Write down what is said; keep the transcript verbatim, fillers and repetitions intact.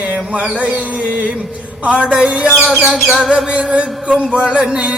மலை, அடையாத கதவிருக்கும் பழனி.